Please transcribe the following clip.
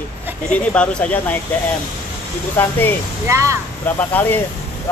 Jadi ini baru saja naik DM. Ibu Santi, Ya. berapa kali?